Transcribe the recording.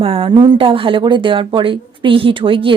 নুনটা ভালো করে দেওয়ার পরে প্রিহিট হয়ে গিয়ে।